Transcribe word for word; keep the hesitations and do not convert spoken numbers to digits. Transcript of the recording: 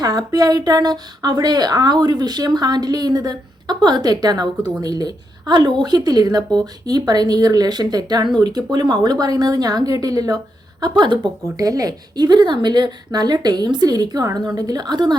Happy ആയിട്ടാണ് അവിടെ ആ ഒരു വിഷയം ഹാൻഡിൽ ചെയ്യുന്നത്. അപ്പോൾ അത് തെറ്റാന്ന് അവൾക്ക് തോന്നിയില്ലേ? ആ ലോഹ്യത്തിലിരുന്നപ്പോൾ ഈ പറയുന്ന ഈ റിലേഷൻ തെറ്റാണെന്ന് ഒരിക്കൽ പോലും അവൾ പറയുന്നത് ഞാൻ കേട്ടില്ലല്ലോ. അപ്പോൾ അത് പൊക്കോട്ടെ അല്ലേ? ഇവർ തമ്മിൽ നല്ല ടേംസിലിരിക്കുകയാണെന്നുണ്ടെങ്കിൽ അത്.